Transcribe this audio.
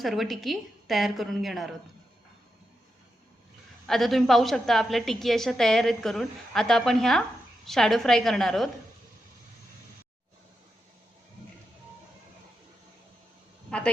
सर्व टिक्की तयार करून घेणार आहोत. आता तुम्ही पाहू शकता आपल्या टिक्की अशा तयार आहेत करून. आता आपण ह्या शॅलो फ्राय करणार आहोत. आता.